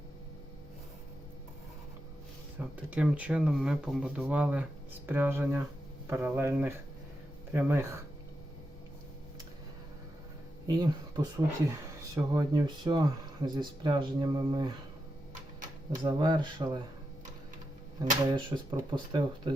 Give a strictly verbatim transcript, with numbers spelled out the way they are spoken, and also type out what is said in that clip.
Все, таким чином ми побудували спряження паралельних прямих. І, по суті, сьогодні все. Зі спряженнями ми завершили. Якби я щось пропустив, хтось.